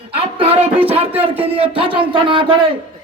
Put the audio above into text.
আপনার অফিসারদেরকে নিয়ে তদন্ত না করে।